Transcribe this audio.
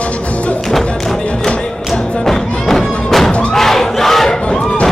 Just move that body, body, body. That's a big man.